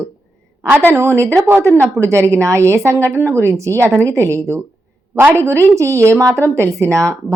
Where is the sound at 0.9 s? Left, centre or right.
Right.